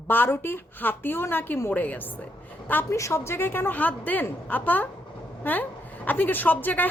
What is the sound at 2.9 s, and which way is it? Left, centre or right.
Speech, left.